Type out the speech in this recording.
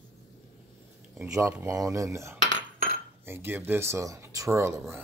And drop them on in there. And give this a twirl around.